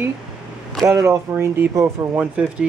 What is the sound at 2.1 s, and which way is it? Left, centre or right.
Speech, right.